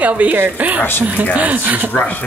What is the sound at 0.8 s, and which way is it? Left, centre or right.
Speech, left.